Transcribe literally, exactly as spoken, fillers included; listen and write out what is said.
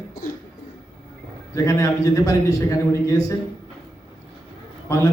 যেখানে আমি যেতে পারিনি সেখানে উনি গিয়েছেন। বাংলাদেশ।